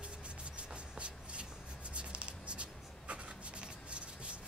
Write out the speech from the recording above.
(no speech)